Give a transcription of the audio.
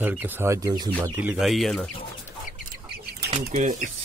के साथ जो सी मादी लगाई है ना, क्योंकि।